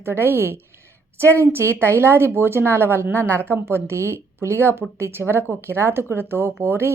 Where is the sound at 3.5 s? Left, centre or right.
Right.